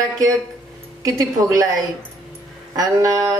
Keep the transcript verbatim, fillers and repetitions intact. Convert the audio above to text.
Cake किती फुगला आहे आणि.